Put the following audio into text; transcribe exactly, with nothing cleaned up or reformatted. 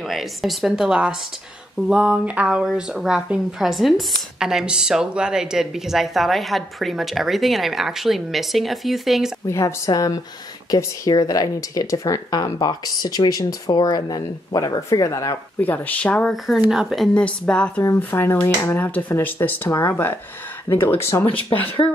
Anyways, I've spent the last long hours wrapping presents, and I'm so glad I did because I thought I had pretty much everything and I'm actually missing a few things. We have some gifts here that I need to get different um, box situations for, and then whatever, figure that out. We got a shower curtain up in this bathroom finally. I'm gonna have to finish this tomorrow, but I think it looks so much better.